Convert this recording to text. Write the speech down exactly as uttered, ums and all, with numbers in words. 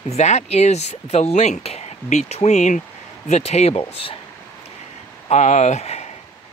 That is the link between the tables. Uh,